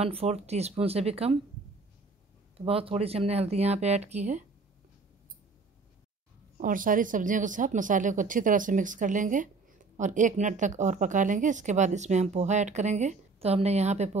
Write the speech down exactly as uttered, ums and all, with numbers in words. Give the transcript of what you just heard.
One fourth teaspoon से भी कम। तो बहुत थोड़ी सी हमने हल्दी यहाँ पे ऐड की है। और सारी सब्जियों के साथ मसाले को अच्छी तरह से मिक्स कर लेंगे और एक मिनट तक और पका लेंगे। इसके बाद इसमें हम पोहा ऐड करेंगे। तो हमने यहाँ पे।